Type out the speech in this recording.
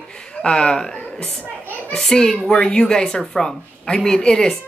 Seeing where you guys are from. I mean, it is